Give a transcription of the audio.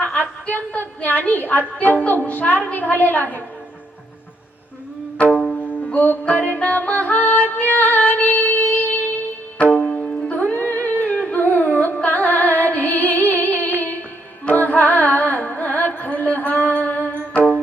अत्यंत ज्ञानी, अत्यंत हुशार निघालेला आहे. गोकर्ण महाज्ञानी धुंधुकारी महाखलहा.